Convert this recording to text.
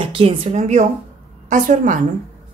¿A quién se lo envió? A su hermano.